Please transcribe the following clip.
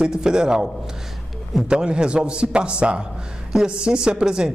Federal. Então ele resolve se passar e assim se apresentar.